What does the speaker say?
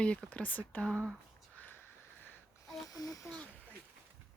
Яка красота. А як воно так?